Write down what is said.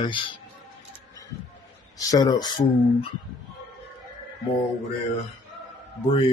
Set up food. More over there. Bread.